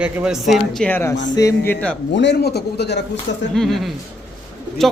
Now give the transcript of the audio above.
একেবারে সেম চেহারা, same get up. মনের মতো কবুতর যারা খুঁজতেছেন। হুম হুম।